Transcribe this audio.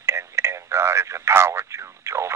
And is empowered to overcome.